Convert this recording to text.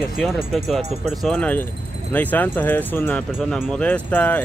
Respecto a tu persona, Nay Santos es una persona modesta.